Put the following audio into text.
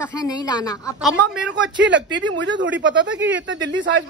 नहीं लाना। अम्मा मेरे को अच्छी लगती थी, मुझे थोड़ी पता था कि ये इतने जल्दी साइज।